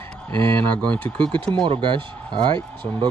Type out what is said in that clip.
And I'm going to cook it tomorrow, guys. All right, so.